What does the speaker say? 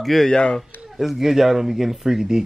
Good, you all. It's good you all don't be getting freaky deaky.